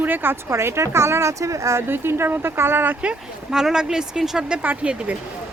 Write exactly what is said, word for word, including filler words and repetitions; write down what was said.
জুড়ে কাজ করা। এটার কালার আছে দুই তিনটার মতো কালার আছে। ভালো লাগলে স্ক্রিনশট দিয়ে পাঠিয়ে দিবেন।